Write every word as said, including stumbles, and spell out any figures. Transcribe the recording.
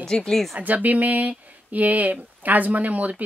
Ji please. जब भी मैं ये आज मैंने मोर।